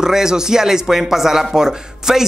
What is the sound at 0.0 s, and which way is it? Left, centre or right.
Speech, centre.